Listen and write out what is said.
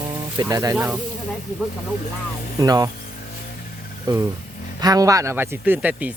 เป็นอะไรเนาะ เนาะ เออ พังว่านะว่าสิตื่นแต่ตี